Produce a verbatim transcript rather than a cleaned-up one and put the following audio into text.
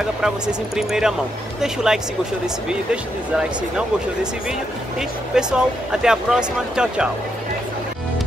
Para vocês em primeira mão. Deixa o like se gostou desse vídeo, deixa o dislike se não gostou desse vídeo e, pessoal, até a próxima. Tchau, tchau.